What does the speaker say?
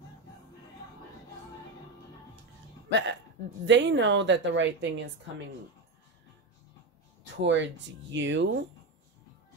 But they know that the right thing is coming towards you.